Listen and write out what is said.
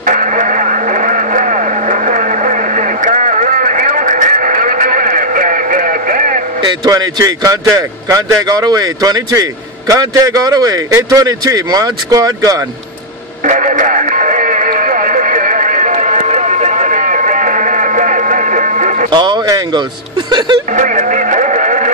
823, contact, contact all the way, 23, contact all the way, 823, Mod Squad gone. All angles.